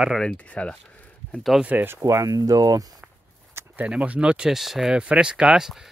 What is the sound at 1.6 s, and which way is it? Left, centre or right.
Speech, right.